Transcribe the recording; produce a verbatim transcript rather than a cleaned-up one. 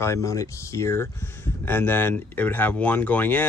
Probably mount it here, and then it would have one going in.